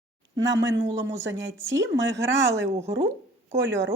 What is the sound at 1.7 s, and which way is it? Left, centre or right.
Speech, right.